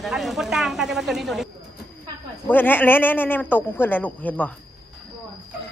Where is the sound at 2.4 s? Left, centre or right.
Centre.